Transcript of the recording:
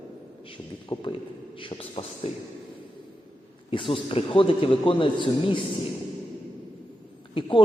Щоб відкупити, щоб спасти. Ісус приходить і виконує цю місію. І